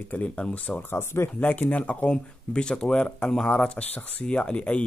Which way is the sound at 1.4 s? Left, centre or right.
Left.